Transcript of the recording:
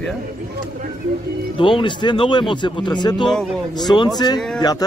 Доволни сте, много емоция по трасето, Много слънце, вятър.